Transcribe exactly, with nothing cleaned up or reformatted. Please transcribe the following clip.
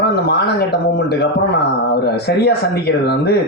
அந்த மானங்கட்ட மூமெண்ட்டுக்கு அப்புறம் நான் அவரை சரியாக சந்திக்கிறது வந்து.